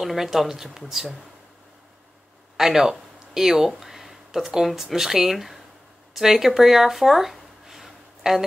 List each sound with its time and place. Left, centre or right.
0.0 s speech: centre
2.5 s speech: centre
6.1 s a sound: centre